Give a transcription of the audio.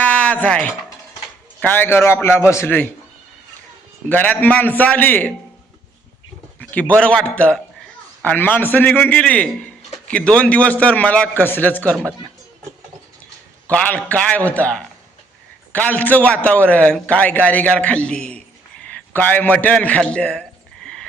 आहे. काय करू, आपला बसलोय. घरात माणसं आली की बरं वाटतं आणि माणसं निघून गेली की 2 दिवस तर मला कसलंच करमत नाही. काल काय होता, कालचं वातावरण, काय गारीगार खाल्ली, काय मटण खाल्लं.